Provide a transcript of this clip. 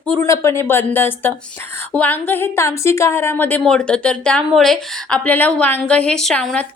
पूर्णपणे बंद असतं. वांग हे तामसिक आहारामध्ये मोडतं, तर त्यामुळे आपल्याला वांग हे श्रावणात.